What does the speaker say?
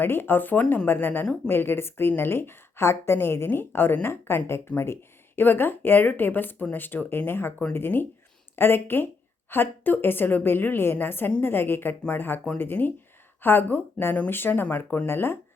ಮಾಡಿ. ಅವ್ರ ಫೋನ್ ನಂಬರ್ನ ನಾನು ಮೇಲ್ಗಡೆ ಸ್ಕ್ರೀನಲ್ಲಿ ಹಾಕ್ತಾನೇ ಇದ್ದೀನಿ, ಅವರನ್ನು ಕಾಂಟ್ಯಾಕ್ಟ್ ಮಾಡಿ. ಇವಾಗ 2 ಟೇಬಲ್ ಸ್ಪೂನಷ್ಟು ಎಣ್ಣೆ ಹಾಕ್ಕೊಂಡಿದ್ದೀನಿ. ಅದಕ್ಕೆ 10 ಎಸಳು ಬೆಳ್ಳುಳ್ಳಿಯನ್ನು ಸಣ್ಣದಾಗಿ ಕಟ್ ಮಾಡಿ ಹಾಕ್ಕೊಂಡಿದ್ದೀನಿ. ಹಾಗೂ ನಾನು ಮಿಶ್ರಣ ಮಾಡ್ಕೊಂಡಲ್ಲ.